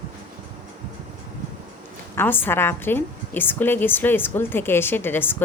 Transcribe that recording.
আমার সারা আফরিন স্কুলে গেছিলো, স্কুল থেকে এসে ড্রেস।